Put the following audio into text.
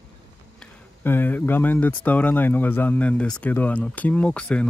画面で伝わらないのが残念ですけど、金木犀の。